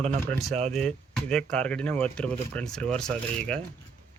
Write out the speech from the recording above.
ನೋಡೋಣ ಫ್ರೆಂಡ್ಸ್, ಯಾವುದೇ ಇದೇ ಕಾರ್ ಗಾಡಿನೇ ಓದ್ತಿರ್ಬೋದು ಫ್ರೆಂಡ್ಸ್ ರಿವರ್ಸ್ ಆದರೆ ಈಗ.